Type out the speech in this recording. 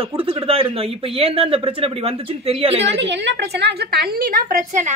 கொடுத்துக்கிட்டு தான் இருந்தோம். இப்ப ஏன் தான் இந்த பிரச்சனை இப்படி வந்துச்சுன்னு தெரியல. இது வந்து என்ன பிரச்சனை? தண்ணி தான் பிரச்சனை.